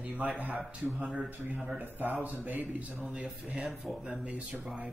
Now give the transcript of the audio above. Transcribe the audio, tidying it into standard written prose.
You might have 200, 300, 1,000 babies, and only a handful of them may survive.